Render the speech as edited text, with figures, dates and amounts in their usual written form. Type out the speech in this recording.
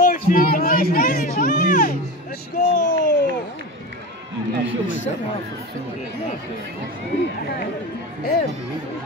200 meters at your Let's go!